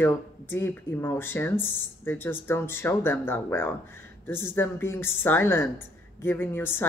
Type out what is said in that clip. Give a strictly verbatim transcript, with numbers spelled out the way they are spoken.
Deep emotions. They just don't show them that well. This is them being silent, giving you silent.